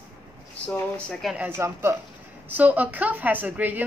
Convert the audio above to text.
So second example. So a curve has a gradient.